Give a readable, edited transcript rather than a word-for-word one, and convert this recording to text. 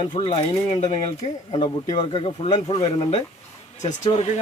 Full lining ഉണ്ട് നിങ്ങൾക്ക്. കണ്ടോ, ബുട്ടി വർക്കൊക്കെ full and full വരുന്നുണ്ട്. Chest work.